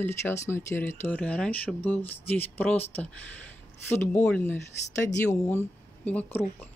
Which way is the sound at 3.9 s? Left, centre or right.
Centre.